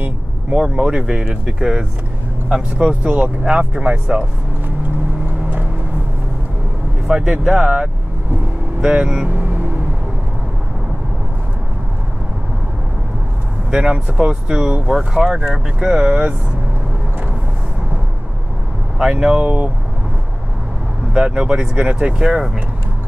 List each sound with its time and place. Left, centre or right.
0.5 s speech: centre
7.1 s speech: centre
8.8 s speech: centre
13.7 s speech: centre
14.9 s speech: centre
15.8 s speech: right
18.9 s speech: centre
19.4 s speech: right
21.1 s speech: centre